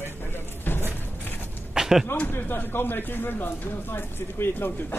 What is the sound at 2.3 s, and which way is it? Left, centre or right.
Speech, left.